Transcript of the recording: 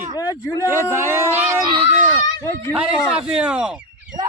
એ ઝૂલો. એ જાય. એ ઝૂલો. અરે કાપ્યો.